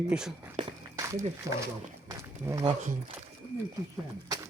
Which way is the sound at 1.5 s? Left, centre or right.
Centre.